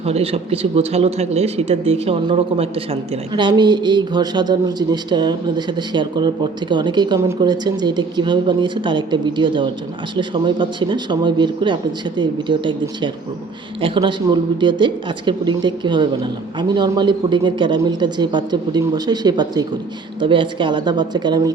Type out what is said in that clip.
ঘরে সব কিছু গোছালো থাকলে সেটা দেখে অন্যরকম একটা শান্তি লাগে। আর আমি এই ঘর সাজানোর জিনিসটা আপনাদের সাথে শেয়ার করার পর থেকে অনেকেই কমেন্ট করেছেন যে এটা কীভাবে বানিয়েছে তার একটা ভিডিও দেওয়ার জন্য। আসলে সময় পাচ্ছি না, সময় বের করে আপনাদের সাথে এই ভিডিওটা একদিন শেয়ার করব। এখন আসি মূল ভিডিওতে, আজকের পুডিংটা কীভাবে বানালাম। আমি নর্মালি পুডিংয়ের ক্যারামেলটা যে পাত্রে পুডিং বসাই সেই পাত্রেই করি, তবে আজকে আলাদা পাত্রে ক্যারামেল।